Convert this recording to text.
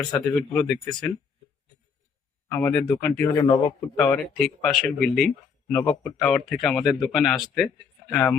সার্টিফিকেটগুলো দেখতেছেন। আমাদের দোকানটি হলো নবাবপুর টাওয়ারের ঠিক পাশের বিল্ডিং। নবাবপুর টাওয়ার থেকে আমাদের দোকানে আসতে।